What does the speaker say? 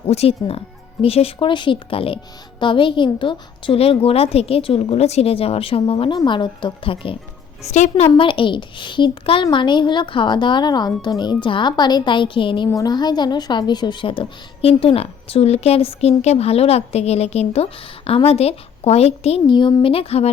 উচিত না, বিশেষ করে শীতকালে। তবেই কিন্তু চুলের গোড়া থেকে চুলগুলো ছিঁড়ে যাওয়ার সম্ভাবনা মারাত্মক থাকে। স্টেপ নাম্বার 8, শীতকাল মানেই হলো খাওয়া দাওয়ার আর অন্ত নেই, যা পারে তাই খেয়ে নিই, মনে হয় যেন সবই সুস্বাদু। কিন্তু না, চুলকে আর স্কিনকে ভালো রাখতে গেলে কিন্তু আমাদের কয়েকটি নিয়ম মেনে খাবার।